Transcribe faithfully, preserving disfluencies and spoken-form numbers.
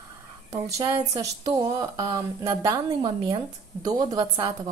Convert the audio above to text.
Получается, что э, на данный момент до двадцатого.